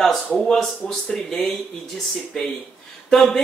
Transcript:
Das ruas os trilhei e dissipei. Também.